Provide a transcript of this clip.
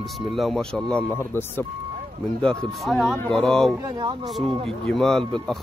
بسم الله وما شاء الله. النهارده السبت من داخل سوق دراو، سوق الجمال.